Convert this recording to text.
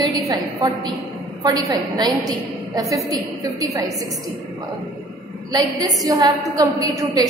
35, 40, 45, 90, 50, 55, 60. Like this you have to complete rotation.